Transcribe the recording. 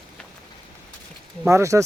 Maharashtra.